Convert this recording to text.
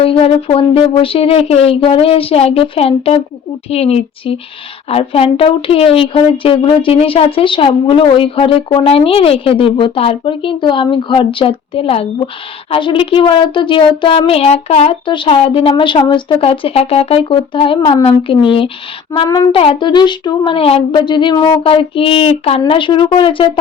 ওই ঘরে ফোন দিয়ে বসিয়ে রেখে এই ঘরে এসে আগে ফ্যানটা উঠিয়ে নিচ্ছি। আর ফ্যানটা উঠিয়ে এই ঘরে যেগুলো জিনিস আছে সবগুলো ওই ঘরে কোনায় নিয়ে রেখে দেবো। তারপর কিন্তু আমি ঘর ঝাড়তে লাগবো। আসলে কি বলতো, যেহেতু আমি একা, তো সারাদিন আমার সমস্ত কাজ একা একাই করতে হয় মাম্মামকে নিয়ে। মাম্মামটা এত দুষ্টু, মানে একবার যদি মুখ আর কি কান্না শুরু করেছে।